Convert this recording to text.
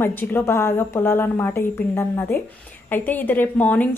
మజ్జిగలో బాగా పులాలన్నమాట ఈ పిండి అన్నది. అయితే ఇది రేపు మార్నింగ్.